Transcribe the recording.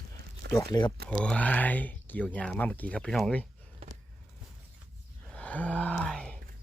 จอดเลยครับโอ้ยเกี่ยวหญ้ามาเมื่อกี้ครับพี่น้องเอ้ย เฮ้ย